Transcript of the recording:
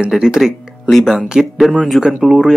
Dari trik, Lee bangkit dan menunjukkan peluru.